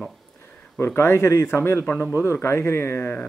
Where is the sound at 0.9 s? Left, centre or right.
Left.